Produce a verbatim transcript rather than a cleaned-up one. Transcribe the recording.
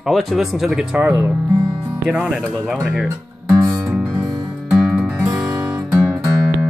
I'll let you listen to the guitar a little. Get on it a little. I want to hear it.